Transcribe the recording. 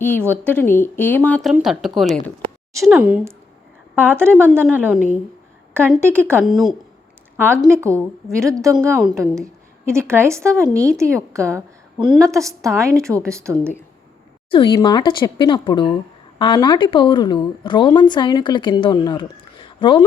ఈ ఒత్తిడిని ఏమాత్రం తట్టుకోలేదు. వచనం పాత నిబంధనలోని కంటికి కన్ను ఆజ్ఞకు విరుద్ధంగా ఉంటుంది. ఇది క్రైస్తవ నీతి యొక్క ఉన్నత స్థాయిని చూపిస్తుంది. యేసు ఈ మాట చెప్పినప్పుడు ఆనాటి పౌరులు రోమన్ సైనికుల కింద ఉన్నారు. రోమన్.